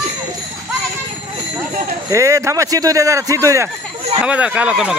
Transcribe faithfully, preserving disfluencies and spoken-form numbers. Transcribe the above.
ए थांबा, चितू द्या जरा, चितू द्या, थांबा जरा, कालो करू नका.